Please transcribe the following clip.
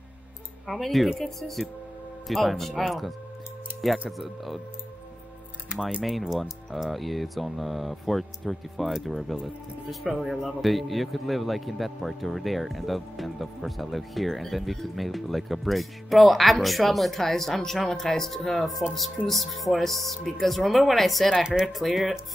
How many Two. pickaxes? Two diamond ones. Yeah, because my main one is on 435 durability. There's probably a lava pool there. So you could live like in that part over there, and of course I live here, and then we could make like a bridge. Bro, I'm traumatized. I'm traumatized from spruce forests because remember when I said I heard player